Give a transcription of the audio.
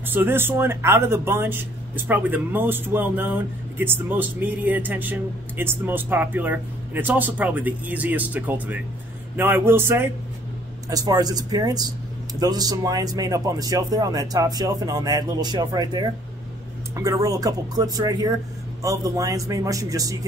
So this one, out of the bunch, is probably the most well-known. It gets the most media attention, it's the most popular, and it's also probably the easiest to cultivate. Now, I will say, as far as its appearance, those are some lion's mane up on the shelf there, on that top shelf and on that little shelf right there. I'm going to roll a couple clips right here of the lion's mane mushroom just so you can